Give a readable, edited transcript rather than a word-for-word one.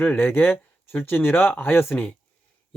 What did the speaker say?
내게 줄지니라 하였으니.